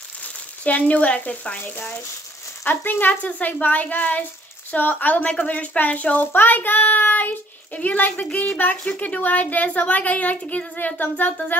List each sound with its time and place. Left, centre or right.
0.7 s a child's voice: left
1.6 s a child's voice: left
11.0 s speech: left